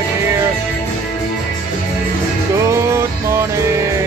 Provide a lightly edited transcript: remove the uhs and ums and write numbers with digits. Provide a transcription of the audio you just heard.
Here. Good morning.